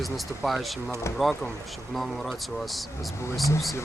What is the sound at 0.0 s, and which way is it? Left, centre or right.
Speech, centre.